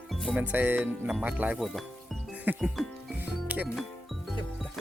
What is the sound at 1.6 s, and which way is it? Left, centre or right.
Speech, centre.